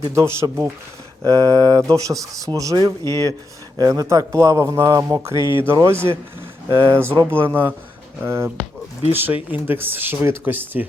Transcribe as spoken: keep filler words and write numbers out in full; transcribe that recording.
Довше був, е, довше служив і е, не так плавав на мокрій дорозі. Е, Зроблено е, більший індекс швидкості.